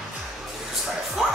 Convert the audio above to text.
You're just like, fuck.